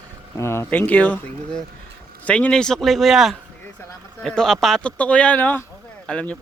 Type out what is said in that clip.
Ah, thank you. Thank you, sir. Sa inyo na yung sukli, kuya. Sige, salamat, sir. Ito, apatot to, kuya, no? Alam niyo.